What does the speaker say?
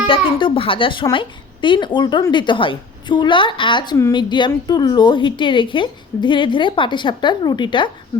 এটা কিন্তু ভাজার সময় 3 উল্টন দিতে হয়। চুলার আঁচ medium to low হিটে রেখে ধীরে ধীরে পাটিসাপটার রুটিটা।